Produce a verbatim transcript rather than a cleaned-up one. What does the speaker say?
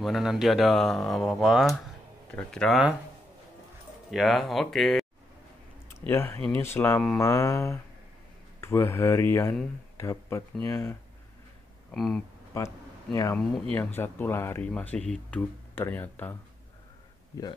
Gimana nanti ada apa-apa kira-kira? Ya, oke. Ya, ini selama dua harian dapatnya empat nyamuk, yang satu lari masih hidup ternyata. Ya.